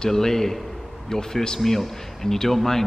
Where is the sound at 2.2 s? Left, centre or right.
Centre.